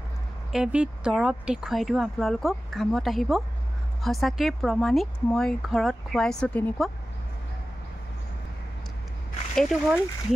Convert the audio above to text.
এবিধ দৰৱ দেখুৱাই দিওঁ আপোনালোকক, কামত আহিব। সঁচাকৈ প্ৰমাণিক, মই ঘৰত খুৱাইছোঁ তেনেকুৱা। এইটো হ'ল।